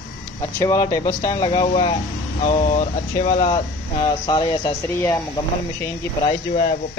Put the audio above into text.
अच्छे वाला table stand लगा हुआ है और अच्छे वाला सारे एसेसरी है। मुकम्मल मशीन की प्राइस जो है वो।